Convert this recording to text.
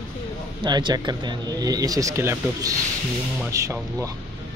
आए चेक करते हैं जी ये इसके लैपटॉप, माशाअल्लाह।